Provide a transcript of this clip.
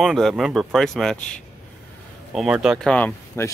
Wanted that. Remember, price match. Walmart.com. Nice.